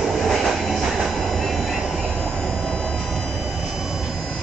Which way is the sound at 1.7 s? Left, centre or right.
Centre.